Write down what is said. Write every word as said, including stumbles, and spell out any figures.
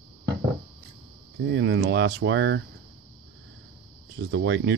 Okay, and then the last wire, which is the white neutral.